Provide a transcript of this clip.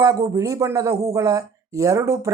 ಹಾಗೂ ಬಿಳಿ ಬಣ್ಣದ ಹೂಗಳ ಎರಡು.